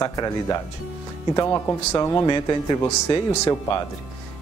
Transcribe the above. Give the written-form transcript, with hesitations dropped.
Sacralidade. Então a confissão é um momento entre você e o seu padre.